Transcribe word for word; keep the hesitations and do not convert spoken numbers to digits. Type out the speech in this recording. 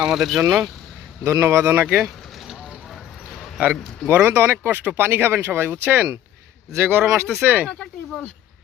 আমাদের জন্য, ধন্যবাদ ওনাকে। আর গরমে তো অনেক কষ্ট, পানি খাবেন সবাই, বুঝছেন, যে গরম আসতেছে।